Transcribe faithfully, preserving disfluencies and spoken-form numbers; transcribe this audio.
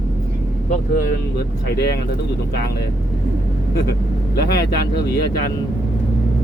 พวกเธอเหมือนไข่แดงอะเธอต้องอยู่ตรงกลางเลย แล้วให้อาจารย์เฉวีอาจารย์